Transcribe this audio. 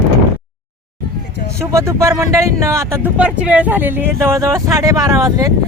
शुभ दुपार मंडळींना. आता दुपारची वेळ झालेली आहे, जवळजवळ 12:30 वाजलेत.